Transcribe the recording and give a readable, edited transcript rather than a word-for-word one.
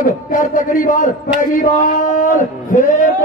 کر تکڑی بال، پے گئی بال فیر۔